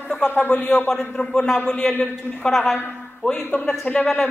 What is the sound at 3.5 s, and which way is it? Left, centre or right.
Speech, left.